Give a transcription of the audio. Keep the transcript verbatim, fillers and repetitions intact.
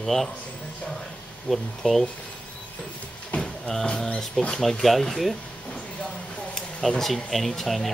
That wooden pole. Uh, spoke to my guy here. Hasn't seen any tiny.